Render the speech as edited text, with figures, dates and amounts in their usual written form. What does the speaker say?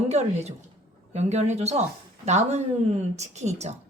연결을 해줘. 연결을 해줘서 남은 치킨 있죠?